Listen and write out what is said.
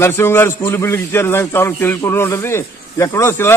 నరసింహ గారు school building ఇచ్చారు, నాకు చాలా తెలుసుకుని ఉంటుంది. ఎక్కడో శిలా.